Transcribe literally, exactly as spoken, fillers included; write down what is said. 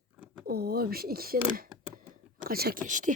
Oo, bir şey, iki sene kaçak geçti.